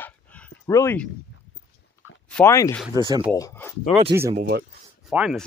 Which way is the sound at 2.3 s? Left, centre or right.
Centre.